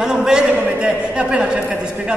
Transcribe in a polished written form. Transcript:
Ma non vede come te e appena cerca di spiegare.